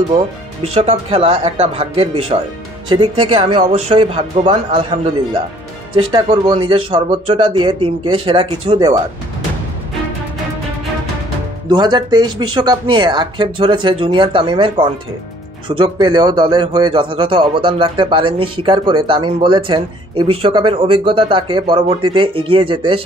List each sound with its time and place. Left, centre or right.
0.7 s a man's voice: right
11.7 s a man's voice: centre